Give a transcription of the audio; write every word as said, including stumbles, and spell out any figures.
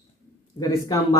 अगर इसका हम